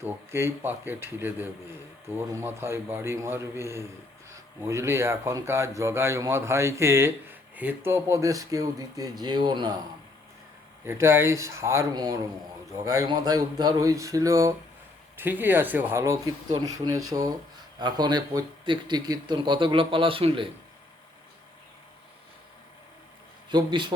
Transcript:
তোকেই পাকে ঠিলে দেবে, তোর মাথায় বাড়ি মারবে, বুঝলি? এখনকার জগাই মাধাইকে হিতোপদেশ কেউ দিতে যেও না, এটাই সারমর্ম। জগাই মাধাই উদ্ধার হয়েছিল, ঠিকই আছে, ভালো কীর্তন শুনেছ। এখন এ প্রত্যেকটি কীর্তন কতগুলো পালা শুনলে? 24।